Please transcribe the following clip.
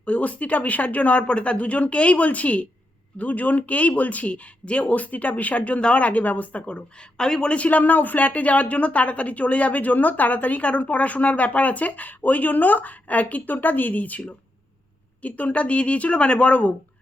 ওই অস্থিটা বিসর্জন হওয়ার পরে তা দুজনকেই বলছি যে অস্থিটা বিসর্জন দেওয়ার আগে ব্যবস্থা করো। আমি বলেছিলাম না ও ফ্ল্যাটে যাওয়ার জন্য তাড়াতাড়ি চলে যাবে জন্য তাড়াতাড়ি, কারণ পড়াশোনার ব্যাপার আছে, ওই জন্য কীর্তনটা দিয়ে দিয়েছিল, মানে বড় বউ।